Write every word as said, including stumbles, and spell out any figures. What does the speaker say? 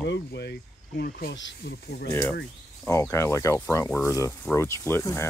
Roadway going across Little Poor Valley Yeah. Creek. Oh, kind of like out front where the road split in half.